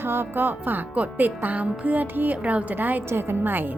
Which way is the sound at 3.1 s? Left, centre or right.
Right.